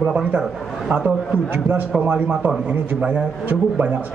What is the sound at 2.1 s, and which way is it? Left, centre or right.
Speech, right.